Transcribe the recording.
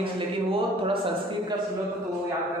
लेकिन वो थोड़ा संस्कृत का श्लोक तो वो याद।